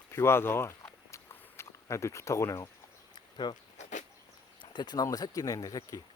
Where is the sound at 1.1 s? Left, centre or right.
Left.